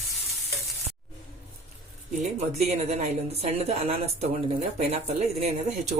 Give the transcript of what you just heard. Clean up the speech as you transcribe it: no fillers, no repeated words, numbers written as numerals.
ಇಲ್ಲಿ ಮೊದಲಿಗೆ ಏನದ, ನಾ ಇಲ್ಲೊಂದು ಸಣ್ಣದ ಅನಾನಸ್ ತೊಗೊಂಡಿನಿ, ಅಂದ್ರೆ ಪೈನಾಪಲ್. ಇದನ್ನೇನದ ಹೆಚ್ಚು.